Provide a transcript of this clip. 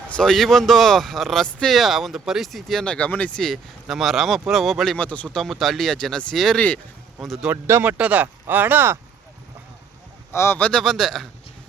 So ಈ ಒಂದು ರಸ್ತೆಯ ಒಂದು ಪರಿಸ್ಥಿತಿಯನ್ನು ಗಮನಿಸಿ ನಮ್ಮ ರಾಮಪುರ ಹೋಬಳಿ ಮತ್ತು ಸುತ್ತಮುತ್ತ ಹಳ್ಳಿಯ ಜನ ಸೇರಿ ಒಂದು ದೊಡ್ಡ ಮಟ್ಟದ ಅಣ್ಣ ಬಂದೆ ಬಂದೆ.